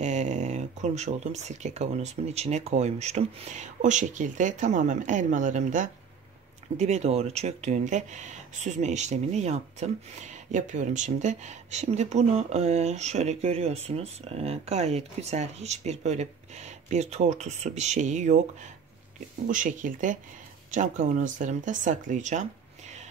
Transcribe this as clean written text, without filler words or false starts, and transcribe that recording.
Kurmuş olduğum sirke kavanozumun içine koymuştum. O şekilde tamamen elmalarım da dibe doğru çöktüğünde süzme işlemini yaptım. Yapıyorum şimdi. Şimdi bunu şöyle görüyorsunuz. Gayet güzel. Hiçbir böyle bir tortusu bir şeyi yok. Bu şekilde cam kavanozlarımda saklayacağım.